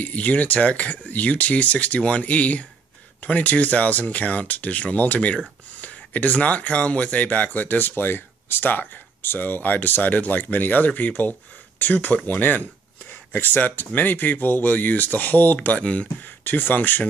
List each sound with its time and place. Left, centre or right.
0.0 s speech: left